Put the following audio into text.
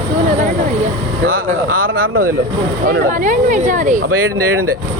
ആറിന് മതിയല്ലോ. മനുവേട്ടൻ മേടിച്ചാൽ മതി. അപ്പൊ 7-ന്റെ.